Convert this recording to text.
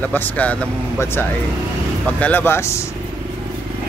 Labas ka ng bansa eh. Pagkalabas,